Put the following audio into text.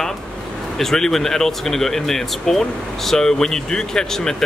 Is really when the adults are going to go in there and spawn. So when you do catch them at that